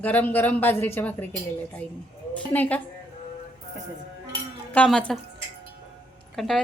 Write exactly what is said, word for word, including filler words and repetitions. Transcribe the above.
गरम गरम बाजरीच्या भाकरी केलेल्या आहेत आईने. नाही का कामाचा कंटाळा?